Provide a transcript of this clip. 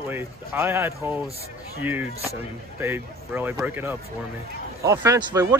I had holes huge, and they really broke it up for me. Offensively, what